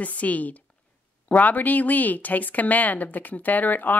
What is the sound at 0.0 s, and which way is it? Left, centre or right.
Speech, left.